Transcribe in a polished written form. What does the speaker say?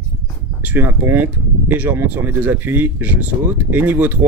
Je fais ma pompe et je remonte sur mes deux appuis, je saute. Et niveau 3,